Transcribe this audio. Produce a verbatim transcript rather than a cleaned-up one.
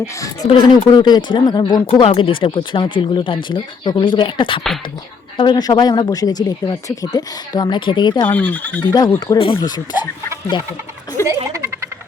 তারপর এখানে উপরে উঠে গেছিলাম, এখানে বোন খুব আমাকে ডিস্টার্ব করছিল, আমার চুলগুলো টানছিল। তো বলেছি তোকে একটা থাপ্পড় দেবো। তারপর এখানে সবাই আমরা বসে গেছি, দেখতে পাচ্ছ খেতে। তো আমরা খেতে খেতে আমার দিদা হুট করে এরকম হেসে উঠছে, দেখো।